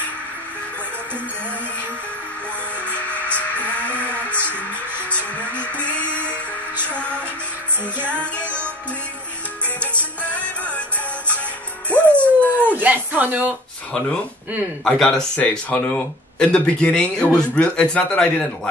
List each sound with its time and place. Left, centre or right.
2.9 s music: centre
5.1 s speech: centre
10.2 s music: centre
12.1 s dog: centre
12.5 s a sound: right
14.9 s speech: centre